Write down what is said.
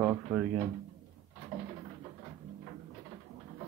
Rockford again.